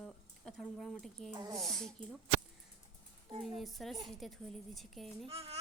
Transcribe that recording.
અથાણું બનાવવા માટે કેરી લીધી છે 2 કિલો. તો મેં સરસ રીતે ધોઈ લીધી છે કેરીને.